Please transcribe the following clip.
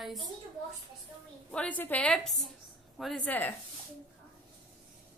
I need to wash this, don't we? What is it, babes? Yes. What is it?